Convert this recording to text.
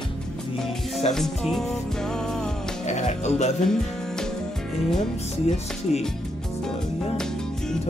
the 17th at 11 a.m. CST. So yeah, until.